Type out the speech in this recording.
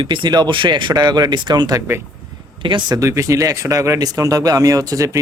দুই পিস নিলে অবশ্যই 100 টাকা করে ডিসকাউন্ট থাকবে, ঠিক আছে? দুই পিস নিলে 100 টাকা করে ডিসকাউন্ট থাকবে। আমি হচ্ছে যে।